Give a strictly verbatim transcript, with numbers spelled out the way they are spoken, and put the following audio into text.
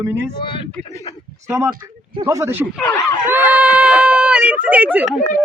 Knees, stomach, go for the shoot. Lincy ജയിച്ചു.